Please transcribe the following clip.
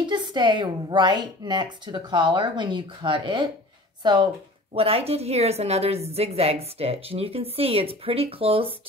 Need to stay right next to the collar when you cut it. So what I did here is another zigzag stitch, and you can see it's pretty close.